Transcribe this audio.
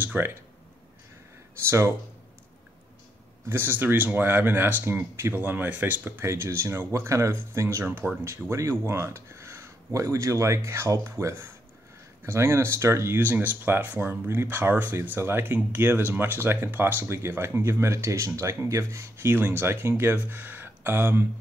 Great. So this is the reason why I've been asking people on my Facebook pages, you know, what kind of things are important to you? What do you want? What would you like help with? Because I'm going to start using this platform really powerfully so that I can give as much as I can possibly give. I can give meditations. I can give healings. I can give